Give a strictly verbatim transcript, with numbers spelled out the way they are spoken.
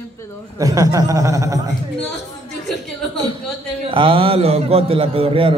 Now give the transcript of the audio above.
No, yo creo que los jocotes. Ah, los jocotes la pedorrearon.